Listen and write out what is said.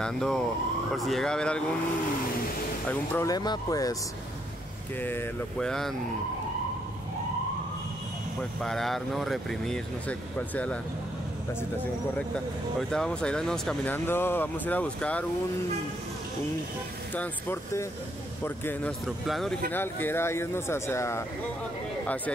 Por si llega a haber algún problema, pues que lo puedan pues parar, ¿no? Reprimir, no sé cuál sea la situación correcta. Ahorita vamos a irnos caminando, vamos a ir a buscar un transporte, porque nuestro plan original, que era irnos hacia